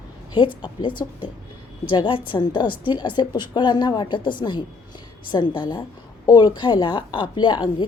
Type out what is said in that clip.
हेच आपले चुकते. जगात संत असतील असे पुष्कळांना वाटतच नाही. संताला ओळखायला आपल्या अंगी.